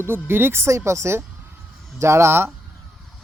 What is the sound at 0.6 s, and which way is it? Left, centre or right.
Speech, right.